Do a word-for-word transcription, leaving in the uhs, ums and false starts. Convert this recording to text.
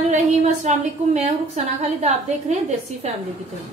रहीम अस्सलाम वालेकुम, मैं हूं रुखसाना खालिद, आप देख रहे हैं देसी फैमिली किचन।